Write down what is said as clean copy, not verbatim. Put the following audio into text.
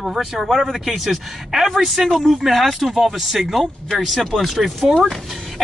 Reversing, or whatever the case is. Every single movement has to involve a signal. Very simple and straightforward.